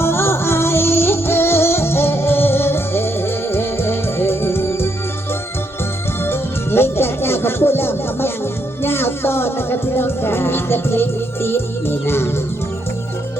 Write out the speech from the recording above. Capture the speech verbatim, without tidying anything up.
ไอเออเออเออเออ เพลงจากยาเขาพูดแล้วคำว่า ยาวต่อนะคะพี่น้องค่ะ มันมีแต่เพลงติดนี่นะ